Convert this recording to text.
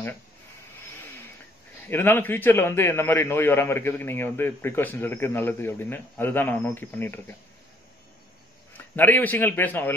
இருந்தாலும் ஃபியூச்சரில் வந்து இந்த மாதிரி நோய் வராமல் இருக்கிறதுக்கு நீங்கள் வந்து ப்ரிகாஷன்ஸ் எடுக்கிறது நல்லது அப்படின்னு அதுதான் நான் நோக்கி பண்ணிட்டு இருக்கேன். நிறைய விஷயங்கள் பேசணும்.